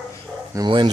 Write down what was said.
And Wynn's